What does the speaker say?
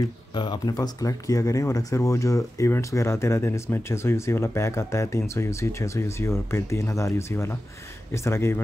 अपने पास कलेक्ट किया करें। और अक्सर वो जो इवेंट्स वगैरह आते रहते हैं जिसमें 600 यूसी वाला पैक आता है, 300 यूसी, 600 यूसी और फिर 3000 यूसी वाला, इस तरह के इवेंट।